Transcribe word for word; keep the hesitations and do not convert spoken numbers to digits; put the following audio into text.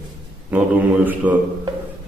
Но думаю, что.